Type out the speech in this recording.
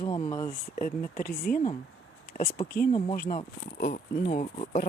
З метаризином спокійно можна, ну,